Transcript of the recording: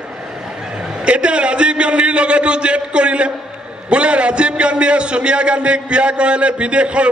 এতিয়া ৰাজীৱ গান্ধীৰ লগতো জেদ কৰিলে, বোলে ৰাজীৱ গান্ধীয়ে ছোনিয়া গান্ধীক বিয়া কৰালে বিদেশৰ।